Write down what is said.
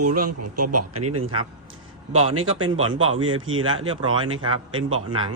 เรื่องของตัวเบาะกันนิดนึงครับ เบาะนี่ก็เป็นเบาะ VIP และเรียบร้อยนะครับ เป็นเบาะหนัง